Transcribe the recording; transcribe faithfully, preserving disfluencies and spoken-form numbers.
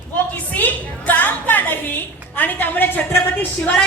वो किसी काम का नहीं. आणि त्यामुळे छत्रपती शिवराय.